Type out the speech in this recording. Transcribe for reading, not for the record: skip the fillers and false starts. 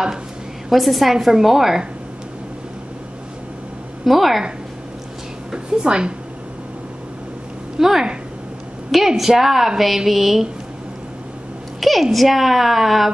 What's the sign for more? More. This one. More. Good job, baby. Good job.